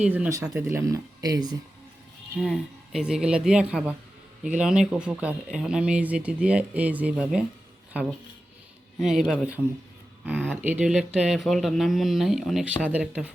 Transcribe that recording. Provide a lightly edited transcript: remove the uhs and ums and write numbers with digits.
এই জন্য সাথে দিলাম না। এই যে, হ্যাঁ, এই যে এগুলা দিয়া খাবা, এগুলো অনেক উপকার। এখন আমি এই যেটি দিয়ে এই যেভাবে খাবো, হ্যাঁ, এইভাবে খাবো। আর এটা হলো একটা ফলটার নাম মনে নাই, অনেক স্বাদের একটা ফল।